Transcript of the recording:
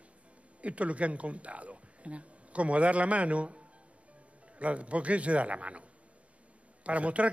Esto es lo que han contado. Como dar la mano. ¿Por qué se da la mano? Para mostrar.